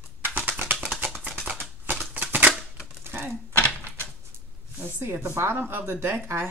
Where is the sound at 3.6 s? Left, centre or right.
Left.